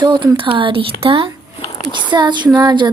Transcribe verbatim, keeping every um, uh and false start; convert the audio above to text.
Oldum tarihten. İki saat şunu harcadım.